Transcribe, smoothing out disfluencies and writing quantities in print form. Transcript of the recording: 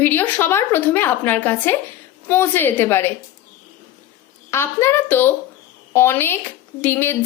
Video সবার প্রথমে আপনার কাছে পৌঁছে যেতে পারে। আপনারা তো অনেক ডিমের